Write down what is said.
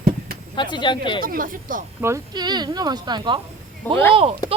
다치지 않게. 떡 맛있다. 맛있지. 진짜 맛있다니까. 먹어.